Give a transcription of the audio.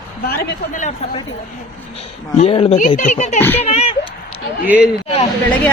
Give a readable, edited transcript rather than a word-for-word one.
ಬಾರಬೇಕು ಅಂದ್ಮೇಲೆ ಅವ್ರು ಸಪ್ರೇಟ್. ಹೇಳ್ಬೇಕಾಯ್ತು. ಬೆಳಗ್ಗೆ.